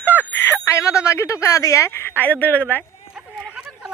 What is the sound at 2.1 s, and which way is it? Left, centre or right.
Speech, left.